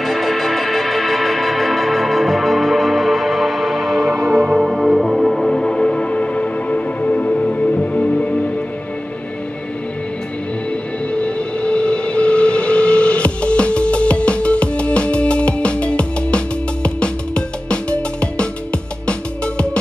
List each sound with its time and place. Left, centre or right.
0.0 s music: centre
11.1 s train: centre